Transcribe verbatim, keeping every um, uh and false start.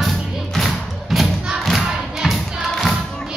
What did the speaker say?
It's not Friday, next I want to.